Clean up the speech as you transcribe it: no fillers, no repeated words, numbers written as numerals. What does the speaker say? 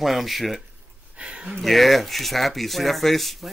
Clown shit. Yeah, she's happy. You see that face?